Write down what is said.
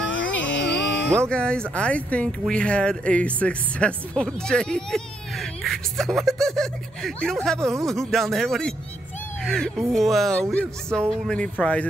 Well, guys, I think we had a successful day. Crystal, what the heck? You don't have a hula hoop down there. What do you? Wow, we have so many prizes.